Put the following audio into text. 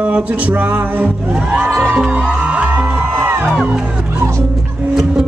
To try.